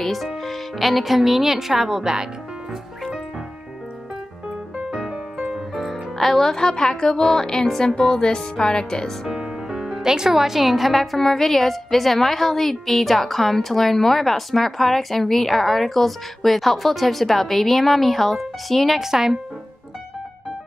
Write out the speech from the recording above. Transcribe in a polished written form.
And a convenient travel bag. I love how packable and simple this product is. Thanks for watching and come back for more videos. Visit myhealthybee.com to learn more about smart products and read our articles with helpful tips about baby and mommy health. See you next time.